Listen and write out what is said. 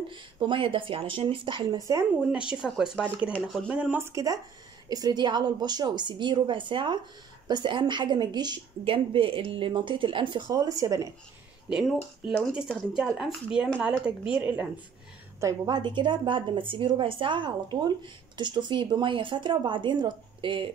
بميه دافيه علشان نفتح المسام وننشفها كويس. وبعد كده هناخد من الماسك ده افرديه على البشرة وسيبيه ربع ساعة بس. اهم حاجة ما تجيش جنب منطقة الأنف خالص يا بنات، لأنه لو انت استخدمتيه على الأنف بيعمل على تكبير الأنف. طيب وبعد كده بعد ما تسيبيه ربع ساعة على طول تشطفيه بميه فاتره، وبعدين.